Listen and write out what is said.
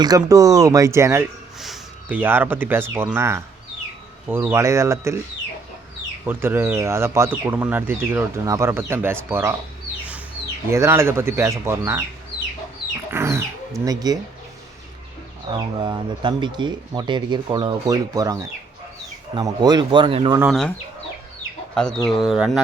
Welcome to my channel. இப்போ யாரை பற்றி பேச போகிறோன்னா, ஒரு வலைதளத்தில் ஒருத்தர் அதை பார்த்து குடும்பம் நடத்திட்டு இருக்கிற ஒருத்தர் நபரை பற்றி தான் பேச போகிறோம். எதனால் இதை பற்றி பேச போகிறோன்னா, இன்றைக்கி அவங்க அந்த தம்பிக்கு மொட்டை அடிக்கிற கோயிலுக்கு போகிறாங்க. நம்ம கோயிலுக்கு போகிறோங்க, என்ன பண்ணணும், அதுக்கு 2 நாள்.